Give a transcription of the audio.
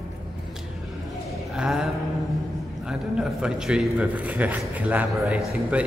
I don't know if I dream of collaborating, but